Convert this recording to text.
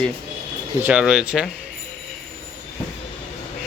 Feature রয়েছে।